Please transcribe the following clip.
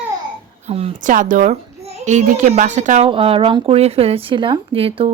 চাদর। এইদিকে বাসাটাও রং করিয়ে ফেলেছিলাম, যেহেতু।